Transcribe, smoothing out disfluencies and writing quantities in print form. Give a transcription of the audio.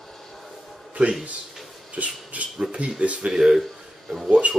Please, just repeat this video and watch.